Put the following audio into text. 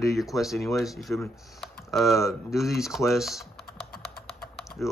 Do your quest anyways, you feel me? Do these quests. Do